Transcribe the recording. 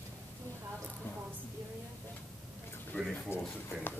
Do you have a proposed period? 24 September.